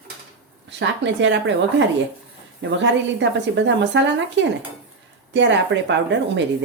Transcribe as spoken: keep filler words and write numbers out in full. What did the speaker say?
શાકને જ્યારે આપણે વઘારીએ ને વઘારી લીધા પછી બધા મસાલા નાખીએ ને ત્યારે આપણે પાવડર ઉમેરી.